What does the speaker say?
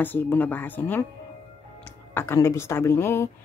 Masih Bunda bahas ini akan lebih stabil ini.